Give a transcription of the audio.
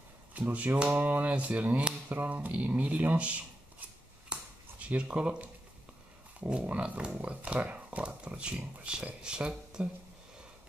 Illusione, Zirnitron, i Millions, Circolo, 1, 2, 3, 4, 5, 6, 7.